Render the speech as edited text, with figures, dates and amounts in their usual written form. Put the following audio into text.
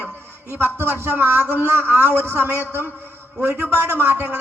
ഈ 10 വർഷമാകുന്ന ആ ഒരു സമയത്തും ഒരുപാട് മാറ്റങ്ങൾ.